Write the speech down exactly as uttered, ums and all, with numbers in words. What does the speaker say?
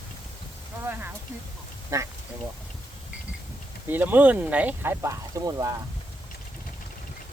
ก็ร้อยหาสิบ น่ะเห็นบ่ ปีละหมื่นไหนขายป่าสมมุติว่า